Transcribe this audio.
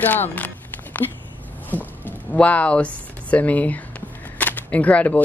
Gum. Wow, Simi. Incredible.